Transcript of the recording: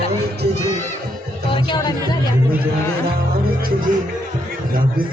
पोरं केवढ्याने झाली.